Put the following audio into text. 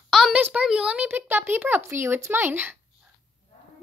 Oh, Miss Barbie, let me pick that paper up for you. It's mine.